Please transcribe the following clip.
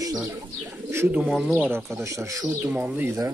Şu dumanlı var arkadaşlar. Şu dumanlı ile.